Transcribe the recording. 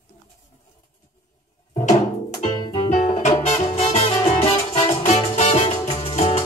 (no speech)